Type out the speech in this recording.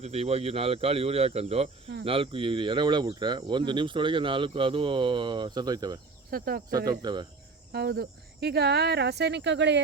ಇವಾಗ ಈ ನಾಲ್ಕು ಕಾಳು ಯೂರಿಯಾ ಹಾಕೊಂಡು ನಾಲ್ಕು ಎರೆಹುಳ ಬಿಟ್ರೆ ಒಂದು ನಿಮಿಷದೊಳಗೆ ನಾಲ್ಕು ಅದು ಸತ್ತೋಯ್ತವೆ. ಸತ್ತೋಗ್ತವೆ. ಸತ್ತೋಗ್ತವೆ. ಹೌದು, ಈಗ ರಾಸಾಯನಿಕಗಳು.